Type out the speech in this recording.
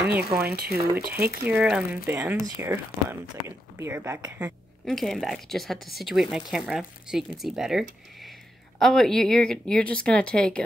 You're going to take your bands here. Hold on one second. Be right back. Okay, I'm back. Just had to situate my camera so you can see better. Oh, you're just gonna take.